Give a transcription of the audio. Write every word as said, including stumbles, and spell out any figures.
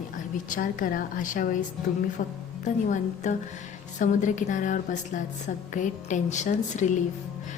विचार करा, अशा वेळेस तुम्ही फक्त निवांत समुद्रकिनाऱ्यावर बसलात, सगळे टेन्शन्स रिलीफ.